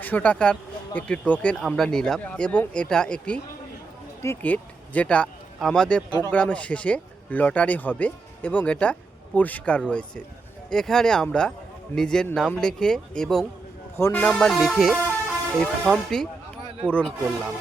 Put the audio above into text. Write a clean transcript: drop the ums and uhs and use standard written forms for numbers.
100 টাকার একটি টোকেন আমরা নিলাম এবং এটা একটি টিকিট, যেটা আমাদের প্রোগ্রামের শেষে লটারি হবে এবং এটা পুরস্কার রয়েছে। এখানে আমরা নিজের নাম লিখে এবং ফোন নাম্বার লিখে এই ফর্মটি পূরণ করলাম।